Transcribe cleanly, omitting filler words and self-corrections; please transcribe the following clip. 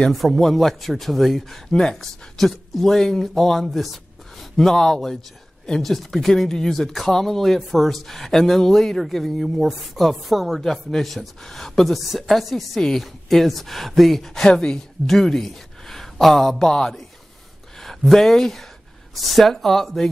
From one lecture to the next, just laying on this knowledge and just beginning to use it commonly at first, and then later giving you more firmer definitions. But the SEC is the heavy duty body. They